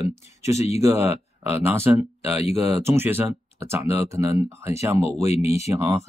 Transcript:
就是一个男生，一个中学生，长得可能很像某位明星，好像。